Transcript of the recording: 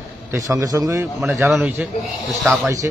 তো সঙ্গে সঙ্গেই মানে জানানো হয়েছে, স্টাফ আইছে।